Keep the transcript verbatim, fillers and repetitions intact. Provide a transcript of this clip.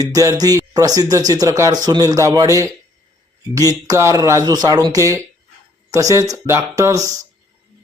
विद्यार्थी, प्रसिद्ध चित्रकार सुनील दाभाडे, गीतकार राजू साळुंके तसेच डॉक्टर्स.